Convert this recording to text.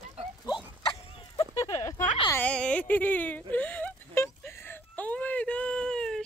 Oh. Hi! Oh my gosh!